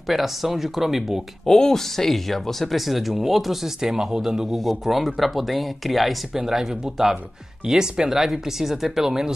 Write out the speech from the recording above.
Recuperação de Chromebook. Ou seja, você precisa de um outro sistema rodando o Google Chrome para poder criar esse pendrive bootável. E esse pendrive precisa ter pelo menos